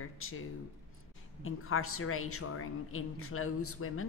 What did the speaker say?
To incarcerate or enclose women.